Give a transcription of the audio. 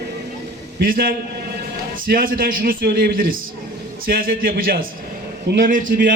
Bizler siyaseten şunu söyleyebiliriz. Siyaset yapacağız. Bunların hepsi bir